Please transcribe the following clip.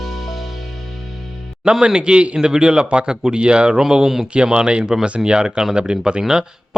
நம்ம இன்னைக்கு இந்த வீடியோவில் பார்க்கக்கூடிய ரொம்பவும் முக்கியமான இன்ஃபர்மேஷன் யாருக்கானது அப்படின்னு பார்த்தீங்கன்னா,